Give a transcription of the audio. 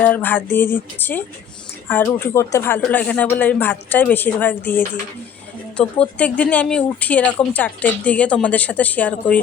আর ভাত দিয়ে দিচ্ছি। আর রুটি করতে ভালো লাগে না বলে আমি ভাতটাই বেশিরভাগ দিয়ে দিই। তো প্রত্যেক দিনই আমি উঠি এরকম 4টের দিকে, তোমাদের সাথে শেয়ার করি।